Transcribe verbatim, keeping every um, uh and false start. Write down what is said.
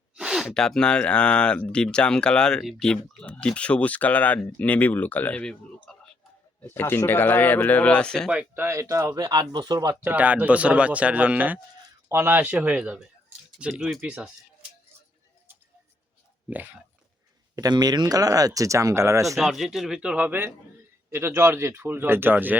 এটা আপনার ডিপ জাম colour, deep deep সবুজ কালার আর navy blue colour. Navy blue colour. এই তিনটে কালারই available আছে। কয়েকটা। এটা হবে আট বছর বাচ্চা। এটা আট বছর বাচ্চার জন্য। অনায়াসে হয়ে যাবে। এটা জি। দুই পিস আছে। দেখেন, এটা মেরুন কালার আর হচ্ছে জাম কালার আছে। জর্জেটের ভিতর হবে, এটা জর্জেট, ফুল জর্জেট। জর্জেট।